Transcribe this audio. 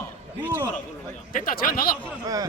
미리 찍어라 그걸로 그냥. 됐다, 제한 나가.